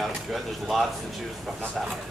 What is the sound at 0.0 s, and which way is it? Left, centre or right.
Speech, centre.